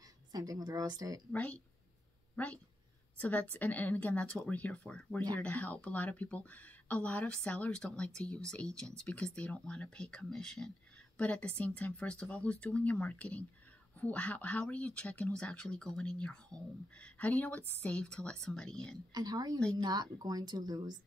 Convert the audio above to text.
Same thing with real estate. Right. Right. So that's, and again, that's what we're here for. We're here to help. A lot of people, a lot of sellers don't like to use agents because they don't want to pay commission. But at the same time, first of all, who's doing your marketing? How are you checking who's actually going in your home? How do you know it's safe to let somebody in? And how are you not going to lose